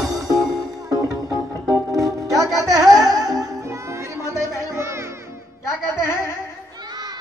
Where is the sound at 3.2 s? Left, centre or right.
Right.